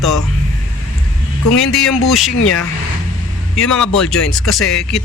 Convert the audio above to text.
Kung hindi yung bushing niya, yung mga ball joints. Kasi kita